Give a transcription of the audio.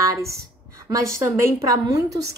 Mas também para muitos.